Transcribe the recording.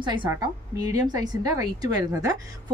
Size ആട്ടോ. Medium സൈസിന്റെ rate വരുന്നത്.